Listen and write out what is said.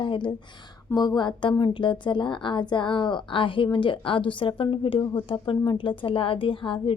राहिलं. मग आता म्हटलं चला आज आहे, म्हणजे दुसरा पण व्हिडिओ होता, पण म्हटलं चला आधी हा व्हिडिओ.